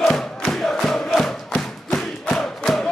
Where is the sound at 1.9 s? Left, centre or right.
Centre.